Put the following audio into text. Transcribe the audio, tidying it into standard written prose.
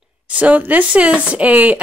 So this is a